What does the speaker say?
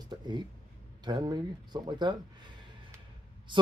To 8, 10 maybe, something like that.